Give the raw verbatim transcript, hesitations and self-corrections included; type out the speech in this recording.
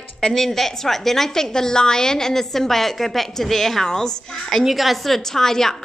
And then that's right. Then I think the lion and the symbiote go back to their house, and you guys sort of tidy up.